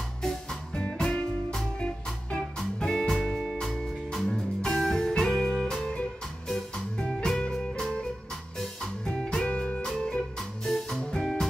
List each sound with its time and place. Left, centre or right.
0.9 s music: centre
3.3 s music: centre
7.0 s music: centre
9.0 s music: centre